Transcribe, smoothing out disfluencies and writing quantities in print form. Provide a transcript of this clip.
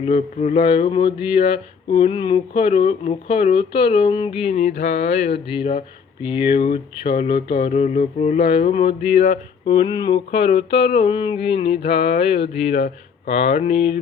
প্রলয় মদিরা উন্মুখর মুখর তরঙ্গিনী ধায় ধীরা। পিয়ে উচ্ছল তরল প্রলয় মদিরা উন্মুখর তরঙ্গিনী ধায় ধীরা। কার।